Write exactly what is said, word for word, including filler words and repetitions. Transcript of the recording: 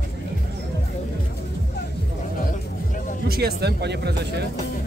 Już jestem, panie prezesie.